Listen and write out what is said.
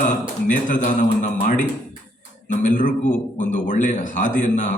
ನೇತ್ರದಾನವನ್ನು ಮಾಡಿ ನಮ್ಮೆಲ್ಲರಿಗೂ ಒಂದು ಒಳ್ಳೆಯ ಹಾದಿಯನ್ನು.